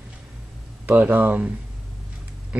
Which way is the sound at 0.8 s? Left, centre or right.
Right.